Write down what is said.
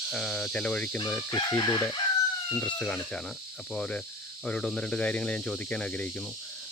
ചെലവഴിക്കുന്നത് കൃഷിയിലൂടെ ഇൻട്രസ്റ്റ് കാണിച്ചാണ്. അപ്പോൾ അവരോട് ഒന്ന് രണ്ട് കാര്യങ്ങൾ ഞാൻ ചോദിക്കാൻ ആഗ്രഹിക്കുന്നു.